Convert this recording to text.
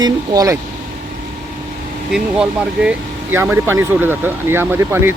तीन वॉल आहेत. तीन वॉल मार्गे यामध्ये पाणी सोडलं जातं आणि यामध्ये पाणी.